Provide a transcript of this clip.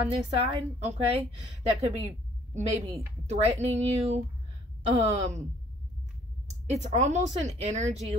On this side, okay? That could be maybe threatening you. It's almost an energy.